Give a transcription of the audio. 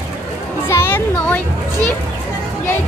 Já é noite. E aí